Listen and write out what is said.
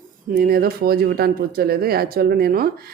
నేనేదో ఫోజ్ ఇవ్వటానికి కూర్చోలేదు. యాక్చువల్గా నేను.